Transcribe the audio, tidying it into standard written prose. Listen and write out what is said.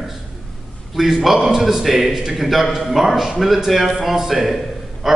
Please welcome to the stage to conduct Marche Militaire Français, our